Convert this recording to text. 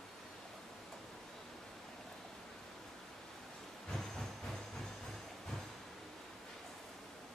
(no speech)